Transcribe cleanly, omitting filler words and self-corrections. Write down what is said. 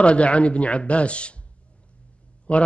ورد عن ابن عباس.